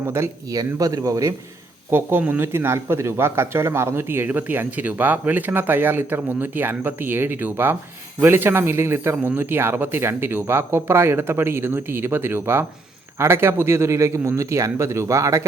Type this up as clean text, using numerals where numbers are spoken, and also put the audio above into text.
മുതൽ 80 രൂപ വരെയും, കൊക്കോ 340 രൂപ, കച്ചോലം 675 രൂപ, വെളിച്ചെണ്ണ തയ്യാർ ലിറ്റർ 357 രൂപ, വെളിച്ചെണ്ണ മില്ലിംഗ് ലിറ്റർ 362 രൂപ, കൊപ്ര എടുത്തപടി 220 രൂപ, അടയ്ക്ക പുതിയ തുരിയിലേക്ക് 350 രൂപ, അടയ്ക്ക.